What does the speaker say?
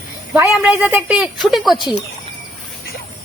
ভাই, আমরা এই যাতে একটি শুটিং করছি।